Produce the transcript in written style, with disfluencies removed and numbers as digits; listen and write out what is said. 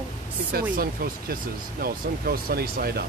I think that's Suncoast Kisses. No, Suncoast Sunny Side Up.